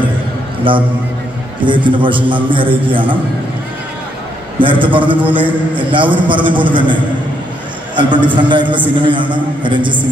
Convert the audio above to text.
എല്ലാവർക്കും ഹൃദയത്തിന്റെ ഭാഷയിൽ നന്ദി അറിയിക്കുകയാണ്. നേരത്തെ പറഞ്ഞ പോലെ, എല്ലാവരും പറഞ്ഞ പോലെ തന്നെ അല്പം ഡിഫറന്റ് ആയിട്ടുള്ള സിനിമയാണ് രഞ്ജിത്ത്.